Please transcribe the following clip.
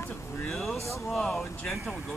Real slow and gentle. Go.